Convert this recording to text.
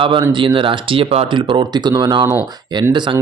ചെയ്യുന്ന രാഷ്ട്രീയ പാർട്ടിയിൽ പ്രവർത്തിക്കുന്നവനാണോ? എന്റെ